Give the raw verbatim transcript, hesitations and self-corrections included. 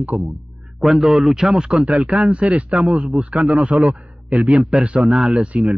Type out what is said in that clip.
Común. Cuando luchamos contra el cáncer, estamos buscando no solo el bien personal, sino el